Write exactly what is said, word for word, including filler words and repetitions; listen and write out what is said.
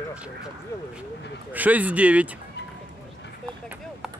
Шесть девять.